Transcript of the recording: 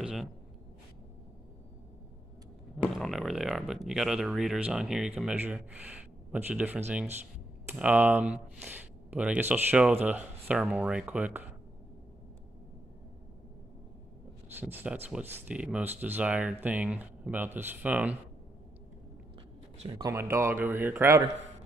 Is it? I don't know where they are, but you got other readers on here. You can measure a bunch of different things. But I guess I'll show the thermal right quick, since that's what's the most desired thing about this phone. So I'm gonna call my dog over here, Crowder.